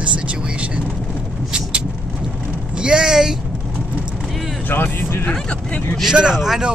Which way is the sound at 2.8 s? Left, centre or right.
Centre.